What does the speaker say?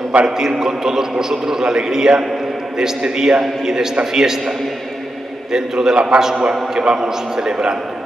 Compartir con todos vosotros la alegría de este día y de esta fiesta dentro de la Pascua que vamos celebrando.